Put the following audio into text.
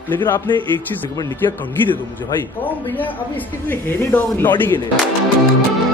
लेकिन आपने एक चीज रिकमेंड नहीं किया, कंघी दे दो मुझे भाई। कौन भैया, अभी इसकी कोई हेरी डॉग नहीं। नॉडी के लिए।